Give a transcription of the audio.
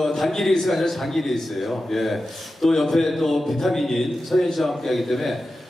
단기 레이스가 아니라 장기 레이스예요. 예. 또 옆에 또 비타민인 서현 씨와 함께하기 때문에.